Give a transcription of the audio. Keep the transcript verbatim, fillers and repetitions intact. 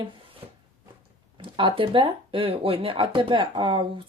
А Т Б, е, ой, не А Т Б, а в